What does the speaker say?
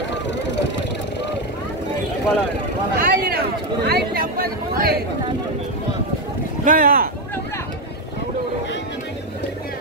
1000, 1050, 100. என்னயா?